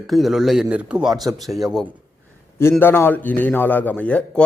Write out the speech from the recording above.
இதில் உள்ள எண்ணிற்கு வாட்ஸ்அப் செய்யவும். இந்த நாள் இனிய நாளாக அமைய.